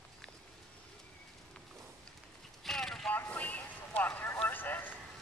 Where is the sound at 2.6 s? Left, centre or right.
Centre.